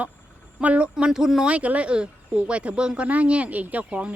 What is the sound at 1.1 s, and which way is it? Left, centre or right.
Speech, centre.